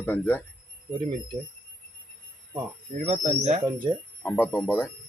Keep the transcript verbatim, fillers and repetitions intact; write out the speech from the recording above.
അഞ്ച്. ഒരു മിനിറ്റ്. ആ. എഴുപത്തഞ്ച്. എഴുപത്തഞ്ച്. അമ്പത്തൊമ്പത്.